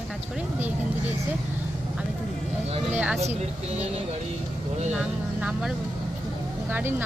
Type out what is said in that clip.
কাজ করি, দিয়ে এখান থেকে এসে আমি তুলে আসি। নাম্বার, গাড়ির।